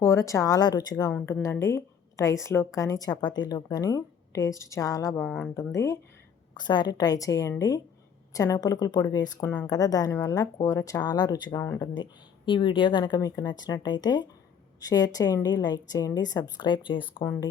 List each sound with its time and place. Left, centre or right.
0.0 s a woman's voice: centre